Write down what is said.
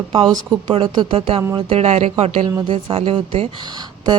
पाऊस खूप पडत होता, त्यामुळे ते डायरेक्ट हॉटेलमध्येच आले होते. तर.